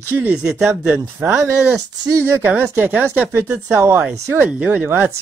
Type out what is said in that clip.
Les étapes d'une femme, elle, esti, là, comment est-ce qu'elle peut tout savoir ça, là, en tout